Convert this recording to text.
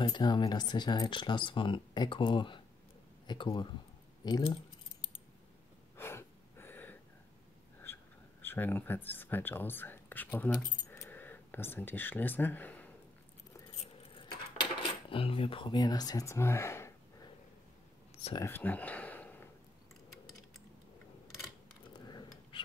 Heute haben wir das Sicherheitsschloss von Ecoele. Entschuldigung, falls ich es falsch ausgesprochen habe. Das sind die Schlüssel. Und wir probieren das jetzt mal zu öffnen.